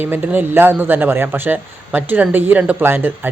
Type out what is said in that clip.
പേയ്മെൻറ്റിന് ഇല്ല എന്ന് തന്നെ പറയാം. പക്ഷേ മറ്റു ഈ രണ്ട് പ്ലാന്റ്.